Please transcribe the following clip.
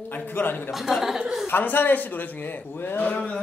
아니, 그건 아니고 그냥 혼자 강산에 씨 노래 중에 후회하면.